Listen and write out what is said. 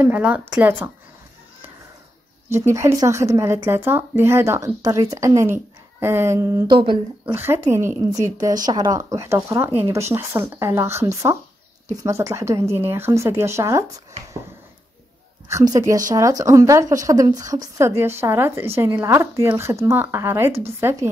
على 3، جاتني بحال اللي تنخدم على 3، لهذا اضطريت انني ندوبل الخيط، يعني نزيد شعره واحدة أخرى يعني باش نحصل على 5. كيف ما تلاحظوا عندي هنايا 5 ديال الشعرات، 5 ديال الشعرات. ومن بعد فاش خدمت 5 ديال الشعرات جاني العرض ديال الخدمة عريض بزاف.